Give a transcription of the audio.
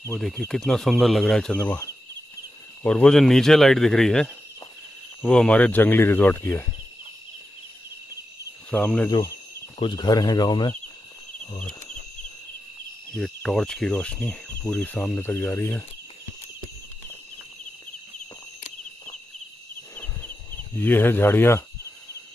वो देखिए कितना सुंदर लग रहा है चंद्रमा। और वो जो नीचे लाइट दिख रही है वो हमारे जंगली रिजॉर्ट की है। सामने जो कुछ घर हैं गांव में, और ये टॉर्च की रोशनी पूरी सामने तक जा रही है। ये है झाड़ियाँ।